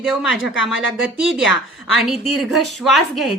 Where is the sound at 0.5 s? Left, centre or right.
Left.